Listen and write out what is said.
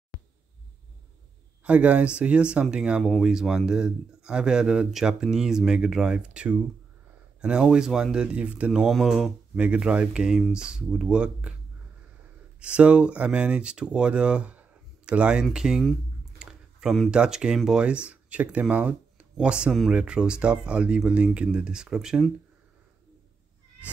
Hi guys, so here's something I've always wondered. I've had a Japanese Mega Drive 2, and I always wondered if the normal Mega Drive games would work. So I managed to order The Lion King from Dutch Game Boys. Check them out. Awesome retro stuff. I'll leave a link in the description.